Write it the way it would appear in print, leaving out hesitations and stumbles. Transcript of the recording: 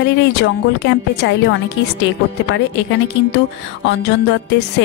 এই জঙ্গল ক্যাম্পে চাইলে অনেকেই স্টে করতে পারে। এখানে কিন্তু অঞ্জন দত্তের।